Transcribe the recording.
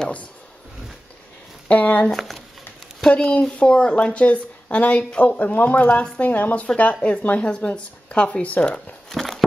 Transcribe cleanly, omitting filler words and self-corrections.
And pudding for lunches. And one more last thing I almost forgot is my husband's coffee syrup.